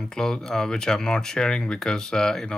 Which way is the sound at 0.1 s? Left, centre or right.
Centre.